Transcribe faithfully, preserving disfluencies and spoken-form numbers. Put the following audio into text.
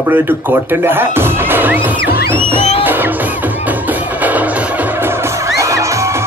కొట్టండి.